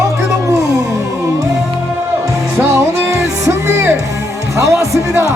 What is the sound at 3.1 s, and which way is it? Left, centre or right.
Music, right.